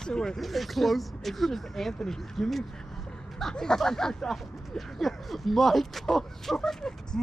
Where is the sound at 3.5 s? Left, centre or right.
Centre.